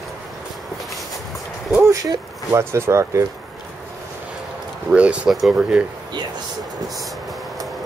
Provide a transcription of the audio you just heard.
Oh shit. Watch this rock, dude. Really slick over here. Yes, it is.